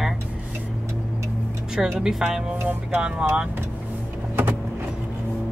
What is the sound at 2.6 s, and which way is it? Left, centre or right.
Speech, right.